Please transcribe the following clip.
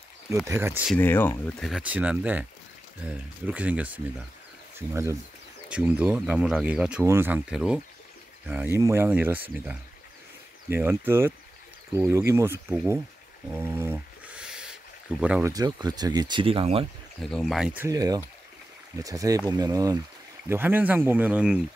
요 대가 진해요. 요 대가 진한데, 예, 이렇게 생겼습니다. 지금 아주 지금도 나무라기가 좋은 상태로, 자, 잎 모양은 이렇습니다. 예, 언뜻 그 여기 모습 보고 그 뭐라 그러죠? 그 저기 지리강활 이거 많이 틀려요. 자세히 보면은, 근데 화면상 보면은.